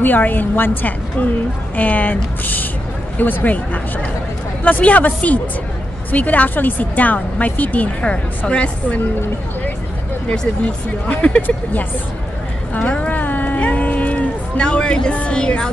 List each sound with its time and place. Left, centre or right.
0.0 s speech: left
10.6 s speech: left
12.7 s speech: left
13.1 s a sound: left; by 15.7 s centre